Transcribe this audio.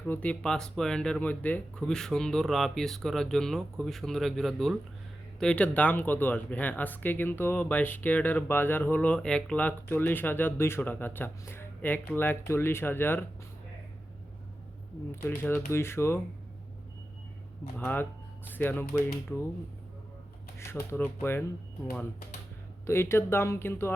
প্রতি 5 পয়েন্টের মধ্যে খুবই সুন্দর, রাফ ইউজ করার জন্য খুবই সুন্দর এক জোড়া দুল। তো এটার দাম কত আসবে? হ্যাঁ, আজকে কিন্তু 22 ক্যারেটের বাজার হলো 1,40,200 টাকা। আচ্ছা, 1,40,200 ভাগ 96 ইন্টু 17.1। তো এটার দাম কিন্তু।